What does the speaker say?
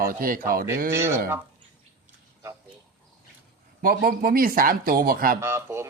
เทเข้าเด้อ ครับ ครับผม บ่มีสามตัวบ่ครับ ครับผม